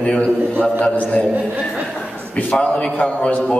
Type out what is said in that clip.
Knew we left out his name. We finally become Roy's boys.